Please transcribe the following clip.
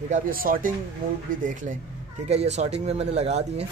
ठीक है, आप ये सॉर्टिंग मोड भी देख लें, ठीक है, ये सॉर्टिंग में मैंने लगा दिए।